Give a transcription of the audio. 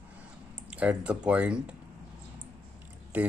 At the point 10.